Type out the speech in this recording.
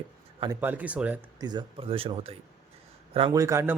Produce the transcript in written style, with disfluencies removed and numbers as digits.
आणि पालखी सोहळ्यात तिचं प्रदर्शन होतं आहे. रांगोळी काढणं.